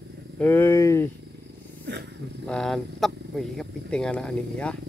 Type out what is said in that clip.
Hei. Mantap, ini kepiting anak ini ya.